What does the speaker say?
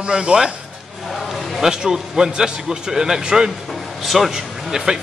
Round left. Mistral wins this, he goes through to the next round. Surge, we need to fight.